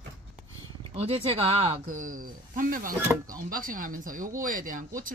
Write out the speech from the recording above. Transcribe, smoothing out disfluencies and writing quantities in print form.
어제 제가 그 판매 방송 언박싱 하면서 요거에 대한 꽃을